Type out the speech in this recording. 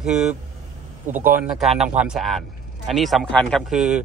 คือ อุปกรณ์ในการทำความสะอาด อันนี้สำคัญครับคือ